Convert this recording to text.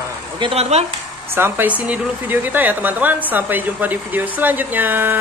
Oke teman-teman, sampai sini dulu video kita ya teman-teman. Sampai jumpa di video selanjutnya.